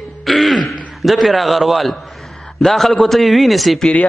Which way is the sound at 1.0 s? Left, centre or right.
Centre.